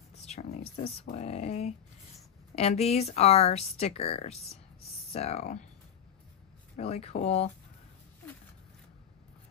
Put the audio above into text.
Let's turn these this way. And these are stickers. So really cool.